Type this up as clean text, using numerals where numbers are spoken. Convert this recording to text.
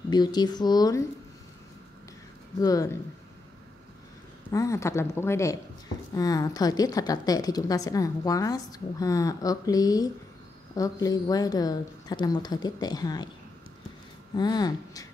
Beautiful girl. À, thật là một cô gái đẹp. À, thời tiết thật là tệ thì chúng ta sẽ là what ugly ugly weather, thật là một thời tiết tệ hại. À.